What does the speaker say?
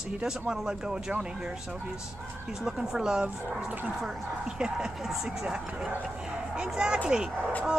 He doesn't want to let go of Joanie here, so he's looking for love. He's looking for, yes, exactly. Exactly. Oh.